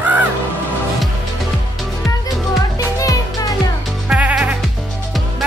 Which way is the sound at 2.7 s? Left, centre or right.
Left.